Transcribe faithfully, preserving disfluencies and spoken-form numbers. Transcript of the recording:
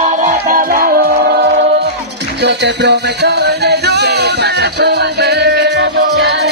Yo te prometo, yo te prometo.